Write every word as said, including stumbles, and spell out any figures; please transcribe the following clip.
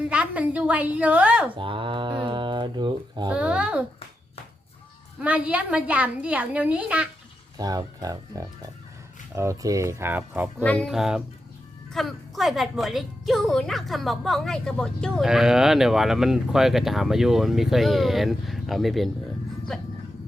รับมันรวยเลย สาธุครับ เอ ผม อ มาเยี่ยมมายามเดี๋ยวเดี๋ยวนี้นะ ครับครับครับครับโอเคครับ ขอบคุณครับ คำค่อยผัดบทเลยจู้นะคำบอกบอกให้กระบอกจู้ เอ นะ อเนี่ยว่าแล้วมันค่อยก็จะหามาอยู่มันไม่เคยเห็นเออไม่เป็น